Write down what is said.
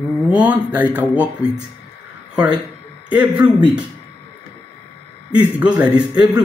One that you can work with. All right, every week, this, it goes like this. Every